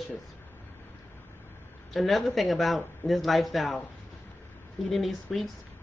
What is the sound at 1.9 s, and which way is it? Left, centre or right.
Speech, centre.